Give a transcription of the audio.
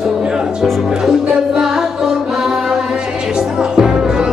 Tuto è fato ormai. Ci sta.